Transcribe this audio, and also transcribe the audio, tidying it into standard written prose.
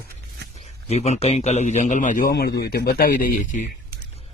જે પણ કંઈક અલગ જંગલમાં જોવા મળતું હોય તે બતાવી દઈએ છીએ.